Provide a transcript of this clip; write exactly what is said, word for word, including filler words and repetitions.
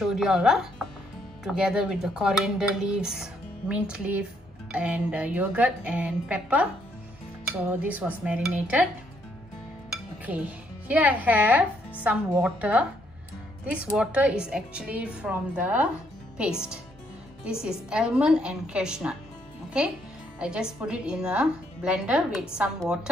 Showed you all, uh, together with the coriander leaves, mint leaf and uh, yogurt and pepper. So this was marinated. Okay, here I have some water. This water is actually from the paste. This is almond and cashew nut. Okay, I just put it in a blender with some water.